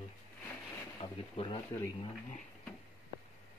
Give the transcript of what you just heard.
Nggak begitu berat ya, ringan nih.